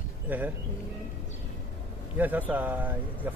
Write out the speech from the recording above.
Ehe. Hiyo sasa ya.